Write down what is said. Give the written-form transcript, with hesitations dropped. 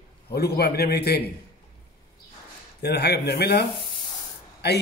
هقول لكم بقى بنعمل إيه تاني. تاني حاجة بنعملها.